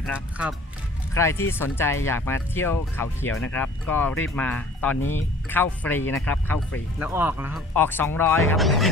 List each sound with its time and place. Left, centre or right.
0.0 s speech: centre
7.0 s speech: centre
7.7 s speech: centre